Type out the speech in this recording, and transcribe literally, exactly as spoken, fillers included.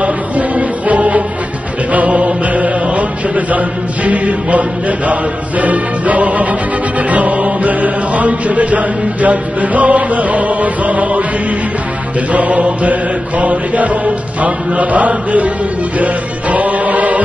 خون خورد، به نام آن که به زنجیر مانده در زندان، به نام آن که بجنگد به نام آزادی، به نام کارگر و هم نبرد او دهقان.